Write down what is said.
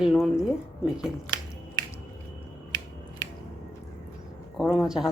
নুন দিয়ে মেখে দিচ্ছি। গরম আছে, হাত।